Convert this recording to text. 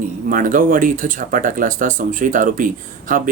माणगाववाडी इथं छापा टाकला असता संशयित आरोपी हा.